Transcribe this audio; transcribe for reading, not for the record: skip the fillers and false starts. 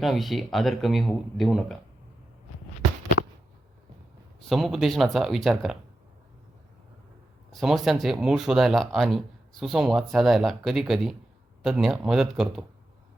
विषयी आदर कमी होऊ देऊ नका. समुपदेशनाचा विचार करा. समस्यांचे मूळ शोधायला आणि सुसंवाद साधायला कधीकधी तज्ज्ञ मदत करतो.